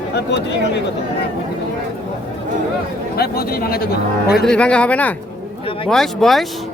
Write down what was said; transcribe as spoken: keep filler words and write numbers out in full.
পঁয়ত্রিশ ভাঙে কত ভাই? পঁয়ত্রিশ ভাঙাতে। পঁয়ত্রিশ ভাঙা হবে না? বয়স বয়স?